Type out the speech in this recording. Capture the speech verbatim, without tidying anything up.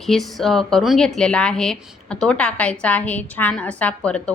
खीस करून घेतलेला आहे, तो टाकायचा आहे. छान असा परतवून.